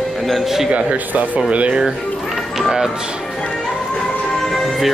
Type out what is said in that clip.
And then she got her stuff over there at